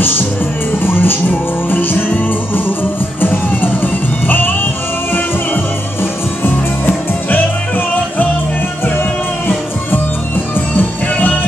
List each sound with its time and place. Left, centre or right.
0.8 s music: left
6.4 s music: left
10.8 s music: left